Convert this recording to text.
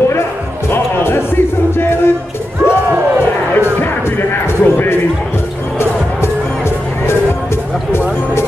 What up? Uh-oh. Let's see some Jalen. Wow, it's gotta be the Afro, baby.